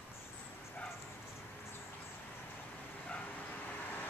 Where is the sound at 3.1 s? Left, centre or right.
Left.